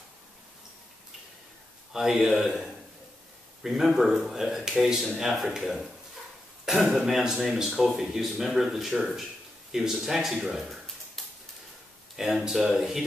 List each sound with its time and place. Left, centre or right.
1.9 s speech: centre